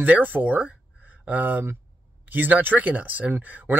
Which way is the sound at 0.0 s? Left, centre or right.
Right.